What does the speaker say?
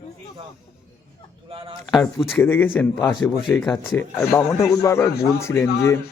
আর পুচকে দেখেছেন পাশে বসেই খাচ্ছে। আর বামন ঠাকুর বারবার বলছিলেন যে